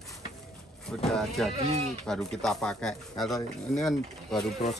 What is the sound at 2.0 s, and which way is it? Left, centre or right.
Speech, centre.